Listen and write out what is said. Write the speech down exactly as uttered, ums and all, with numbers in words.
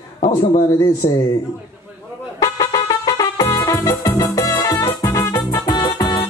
Vamos, compadre, dice.